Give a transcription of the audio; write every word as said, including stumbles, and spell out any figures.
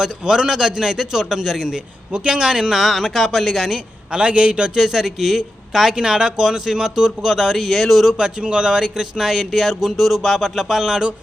వరుణ గర్జన అయితే చూడటం జరిగింది. ముఖ్యంగా నిన్న అనకాపల్లి కానీ, అలాగే ఇటు వచ్చేసరికి కాకినాడ, కోనసీమ, తూర్పుగోదావరి, ఏలూరు, పశ్చిమ గోదావరి, కృష్ణా, ఎన్టీఆర్, గుంటూరు, బాపట్ల, పల్నాడు.